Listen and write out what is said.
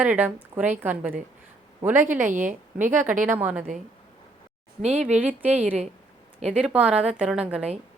பிறரிடம் குறை காண்பது உலகிலேயே மிக கடினமானது. நீ விழித்தே இரு. எதிர்பாராத தருணங்களை.